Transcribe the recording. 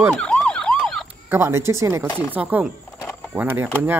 Các bạn thấy chiếc xe này có xịn so không? Quá là đẹp luôn nha.